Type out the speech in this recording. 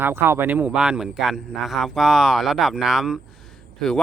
ครับเข้าไปในหมู่บ้านเหมือนกันนะครับ ก็ระดับน้ำ ถือว่า